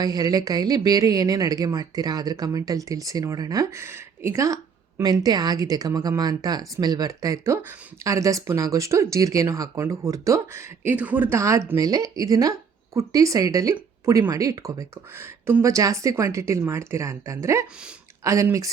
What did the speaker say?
ಹೆರಳೆಕಾಯಿಲಿ ಬೇರೆ ಏನೇನು ಅಡುಗೆ ಮಾಡ್ತೀರಾ ಅದ್ರ ಕಮೆಂಟಲ್ಲಿ ತಿಳಿಸಿ ನೋಡೋಣ. ಈಗ ಮೆಂತೆ ಆಗಿದೆ, ಘಮ ಘಮ ಅಂತ ಸ್ಮೆಲ್ ಬರ್ತಾಯಿತ್ತು. ಅರ್ಧ ಸ್ಪೂನ್ ಆಗೋಷ್ಟು ಜೀರಿಗೆನೂ ಹಾಕ್ಕೊಂಡು ಹುರಿದು, ಇದು ಹುರಿದಾದ್ಮೇಲೆ ಇದನ್ನು ಕುಟ್ಟಿ ಸೈಡಲ್ಲಿ ಪುಡಿ ಮಾಡಿ ಇಟ್ಕೋಬೇಕು. ತುಂಬ ಜಾಸ್ತಿ ಕ್ವಾಂಟಿಟಿಲಿ ಮಾಡ್ತೀರಾ ಅಂತಂದರೆ ಅದನ್ನು ಮಿಕ್ಸಿ.